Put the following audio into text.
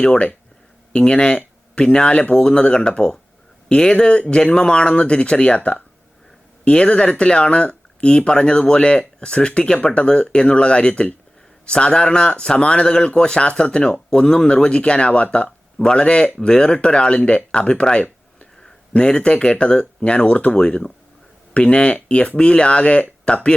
ോടെ ഇങ്ങനെ പിന്നാലെ പോകുന്നത് കണ്ടപ്പോൾ ഏത് ജന്മമാണെന്ന് തിരിച്ചറിയാത്ത, ഏത് തരത്തിലാണ് ഈ പറഞ്ഞതുപോലെ സൃഷ്ടിക്കപ്പെട്ടത് എന്നുള്ള കാര്യത്തിൽ സാധാരണ സമാനതകൾക്കോ ശാസ്ത്രത്തിനോ ഒന്നും നിർവചിക്കാനാവാത്ത വളരെ വേറിട്ടൊരാളിന്റെ അഭിപ്രായം നേരത്തെ കേട്ടത് ഞാൻ ഓർത്തുപോയിരുന്നു. പിന്നെ FBയിലാകെ തപ്പി.